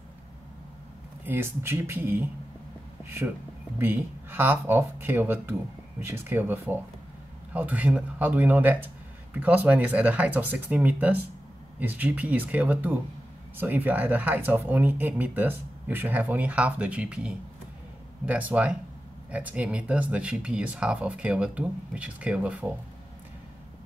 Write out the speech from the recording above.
Its GPE should be half of k over 2, which is k over 4. How do we know that? Because when it's at the height of 60 meters, its GPE is k over 2. So if you're at the height of only 8 meters, you should have only half the GPE. That's why at 8 meters, the GPE is half of k over 2, which is k over 4.